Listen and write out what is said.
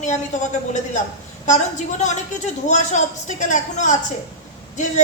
আমি তোমাকে বলে দিলাম, কারণ জীবনে অনেক কিছু ধোঁয়াশা, অবস্টেকেল এখনো আছে যে।